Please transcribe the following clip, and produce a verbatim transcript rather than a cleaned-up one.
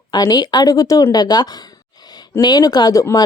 అని అడుగుతూ ఉండగా, నేను కాదు మా.